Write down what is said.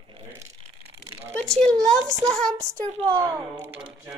Okay? But she loves the hamster ball. I know, but Jen.